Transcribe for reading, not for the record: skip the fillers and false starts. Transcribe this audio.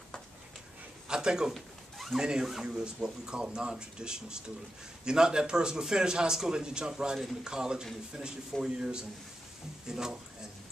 I think of many of you as what we call non-traditional students. You're not that person who finished high school and you jump right into college and you finish your 4 years and, you know, and